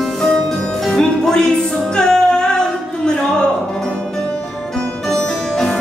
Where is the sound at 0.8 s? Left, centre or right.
Centre.